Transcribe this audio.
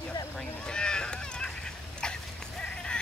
Yep, bring it in.